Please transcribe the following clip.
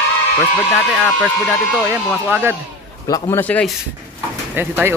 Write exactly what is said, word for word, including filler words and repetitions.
First bird natin, ah, first bird natin to. Ayan, pumasok agad. Clock mo na siya guys. Ayan si Tayo.